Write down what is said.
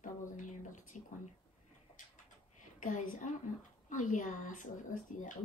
Bubbles in here. I'm about to take one. Guys, I don't know. Oh yeah, so let's do that.